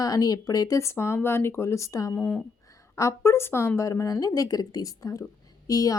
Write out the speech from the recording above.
అని ఎప్పుడైతే స్వామివారిని కొలుస్తామో అప్పుడు స్వామివారు మనల్ని దగ్గరికి తీస్తారు. ఈ